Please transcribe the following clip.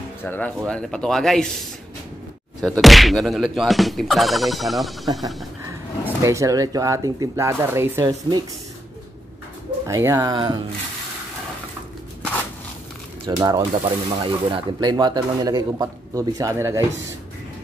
Sarap, kuha natin patuka guys. So ito guys, yung ganun ulit yung ating timplada guys, ano? Special ulit yung ating timplada, Racers Mix. Ayan. So naroon pa rin yung mga ibon natin. Plain water lang nilagay kong tubig sa kanila guys.